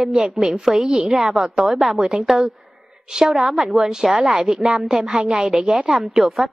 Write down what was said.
Nhạc miễn phí diễn ra vào tối 30 tháng 4. Sau đó Mạnh Quỳnh sẽ ở lại Việt Nam thêm 2 ngày để ghé thăm chùa Pháp.